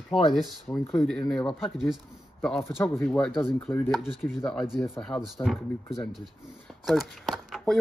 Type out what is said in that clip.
Apply this or include it in any of our packages, but our photography work does include it. It just gives you that idea for how the stone can be presented. So what you